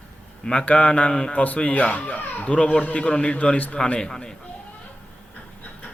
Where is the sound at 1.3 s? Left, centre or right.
Left.